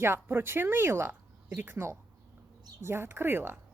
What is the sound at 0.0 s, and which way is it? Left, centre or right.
A woman's voice, right.